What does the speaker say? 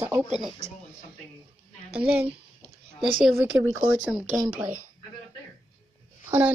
To open it. And then, let's see if we can record some gameplay. Hold on.